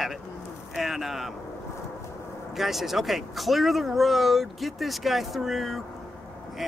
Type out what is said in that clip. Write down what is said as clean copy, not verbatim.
Have it. And guy says, okay, clear the road, get this guy through.